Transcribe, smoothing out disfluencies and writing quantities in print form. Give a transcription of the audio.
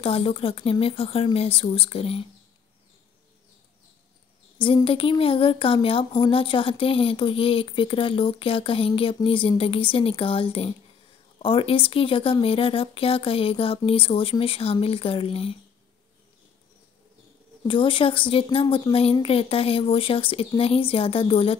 ताल्लुक़ रखने में फ़ख्र महसूस करें। ज़िंदगी में अगर कामयाब होना चाहते हैं तो ये एक फ़िक्रा लोग क्या कहेंगे अपनी ज़िंदगी से निकाल दें और इसकी जगह मेरा रब क्या कहेगा अपनी सोच में शामिल कर लें। जो शख्स जितना मुतमईन रहता है वो शख्स इतना ही ज़्यादा दौलत।